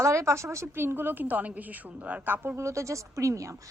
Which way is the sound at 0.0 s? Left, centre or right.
Right.